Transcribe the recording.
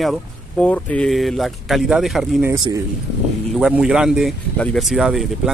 Por la calidad de jardines, el lugar muy grande, la diversidad de plantas.